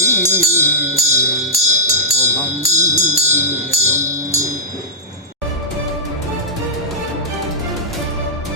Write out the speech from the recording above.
శుభం జయం.